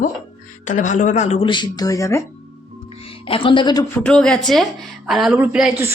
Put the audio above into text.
তাহলে ভালোভাবে আলুগুলো সিদ্ধ হয়ে যাবে। এখন দেখো একটু ফুটেও গেছে আর আলুগুলো প্রায় একটু।